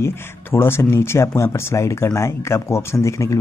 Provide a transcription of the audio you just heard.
थोड़ा सा नीचे आपको यहाँ पर स्लाइड करना है, एक आपको ऑप्शन देखने के लिए।